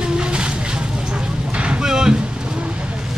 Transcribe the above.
几份？